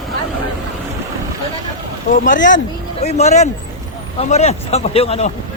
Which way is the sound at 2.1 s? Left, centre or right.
Left.